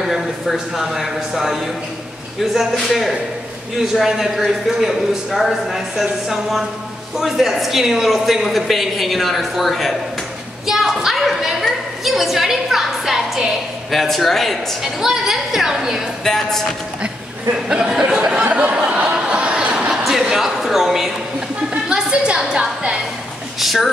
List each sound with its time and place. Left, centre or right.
0.0 s a woman's voice: centre
10.7 s a sound: centre
13.8 s a woman's voice: centre
14.8 s a woman's voice: centre
16.3 s speech: centre
17.6 s a woman's voice: centre
18.8 s a sound: right
19.9 s a sound: centre
20.2 s speech: centre
21.8 s a woman's voice: centre
23.6 s a woman's voice: centre